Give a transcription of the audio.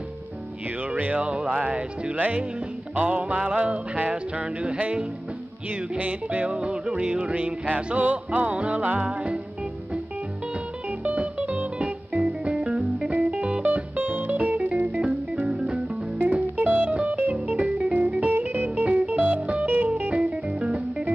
You'll realize too late, all my love has turned to hate. You can't build a real dream castle on a lie.